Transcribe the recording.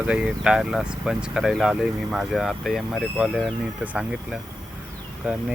बघा, हे टायरला स्पंज करायला आलो आहे मी माझ्या. आता MRF वाल्यांनी तर सांगितलं का नाही.